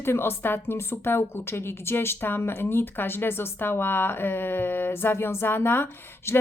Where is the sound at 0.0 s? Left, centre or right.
Left.